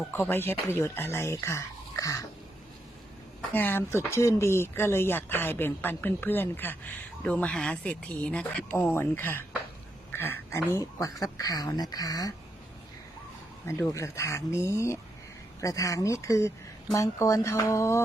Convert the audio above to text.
เขาไว้ใช้ประโยชน์อะไรค่ะค่ะ งามสดชื่นดีก็เลยอยากถ่ายแบ่งปันเพื่อนๆค่ะ ดูมหาเศรษฐีนะคะอ่อนค่ะ ค่ะ อันนี้กวักซับขาวนะคะ มาดูกระถางนี้ กระถางนี้คือมังกรทอ